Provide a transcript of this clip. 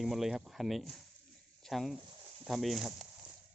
หมดเลยครับคันนี้ ช่างทำเองครับ